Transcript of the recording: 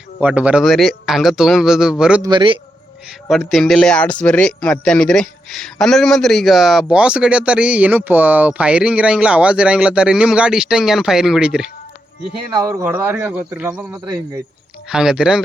ಒಟ್ಟು ಬರೋದ್ರಿ, ಹಂಗೆ ತೊಗೊಂಡ್ ಬರುತ್ ಬರ್ರಿ, ಒಟ್ಟು ತಿಂಡಿಲೇ ಆಡ್ಸ್ ಬರ್ರಿ. ಮತ್ತೇನಿದ್ರಿ ಅಂದ್ರೆ ಮತ್ತೆ ಈಗ ಬಾಸ್ ಗಾಡಿ ಅತ್ತಾರಿ, ಏನು ಫೈರಿಂಗ್ ಇರಂಗಿಲ್ಲ, ಅವಾಜ್ ಇರಂಗಿಲ್ಲ ಅತ್ತಾರಿ. ನಿಮ್ಮ ಗಾಡಿ ಇಷ್ಟ ಹಂಗೆ ಏನು ಫೈರಿಂಗ್ ಹೊಡಿತೀರಿ? ಏನ್ ಅವ್ರಿಗೆ ಹೊಡೆದವ್ರಿಗೆ ಗೊತ್ತಿರಿ, ನಮ್ಮದ್ ಮಾತ್ರ ಹಿಂಗೈತಿ. ಹಂಗತ್ತೀರೇನ್ರಿ?